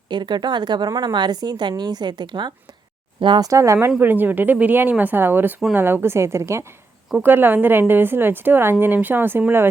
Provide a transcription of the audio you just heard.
இருக்கட்டும். அதுக்கப்புறமா நம்ம அரிசியும் தண்ணியும் சேர்த்துக்கலாம். லாஸ்ட்டாக லெமன் பிழிஞ்சு விட்டுட்டு பிரியாணி மசாலா ஒரு ஸ்பூன் அளவுக்கு சேர்த்துருக்கேன். குக்கரில் வந்து 2 விசில் வச்சுட்டு ஒரு 5 நிமிஷம் சிம்மில்.